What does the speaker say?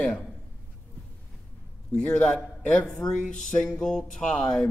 We hear that every single time.